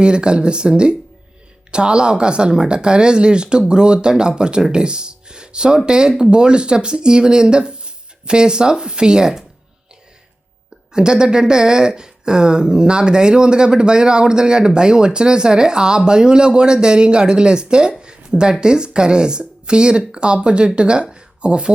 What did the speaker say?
వీలు కల్పిస్తుంది. చాలా అవకాశాలు అన్నమాట. Courage leads to growth and opportunities. So take bold steps even in the face of fear. అంచేతంటే నాకు ధైర్యం ఉంది కాబట్టి భయం రాకూడదని, కాబట్టి భయం వచ్చినా సరే ఆ భయంలో కూడా ధైర్యంగా అడుగులేస్తే that is courage. Fear ఆపోజిట్గా ఒక.